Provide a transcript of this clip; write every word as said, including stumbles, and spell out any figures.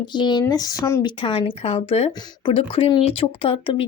Hediyelerine son bir tane kaldı. Burada Kuromi'li çok tatlı bir